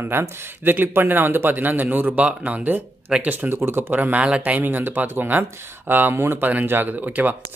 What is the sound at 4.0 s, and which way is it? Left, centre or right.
Speech, right.